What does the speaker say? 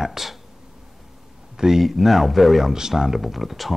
At the now very understandable, but at the time